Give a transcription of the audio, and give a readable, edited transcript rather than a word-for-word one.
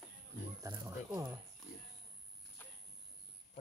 Tanawa. Oh.